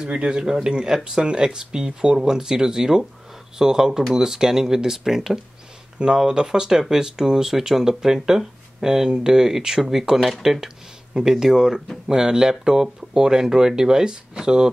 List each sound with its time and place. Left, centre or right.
0.0 s speech: centre